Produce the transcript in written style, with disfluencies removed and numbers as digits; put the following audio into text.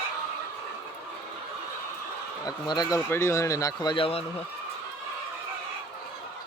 એક મરગલ પડ્યું, એને નાખવા જવાનું છે.